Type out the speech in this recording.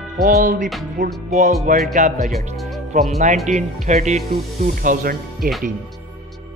All the Football World Cup budgets from 1930 to 2018.